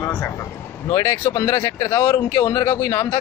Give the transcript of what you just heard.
Sector. Noida 115 sector था। और उनके ओनर का कोई नाम था?